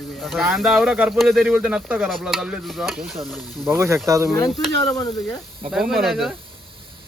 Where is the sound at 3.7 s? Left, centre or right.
Centre.